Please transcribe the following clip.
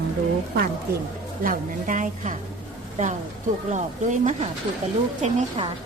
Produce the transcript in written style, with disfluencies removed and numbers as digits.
รู้ความจริงเหล่านั้นได้ค่ะ เราถูกหลอกด้วยมหาภูตรูปใช่ไหมคะ?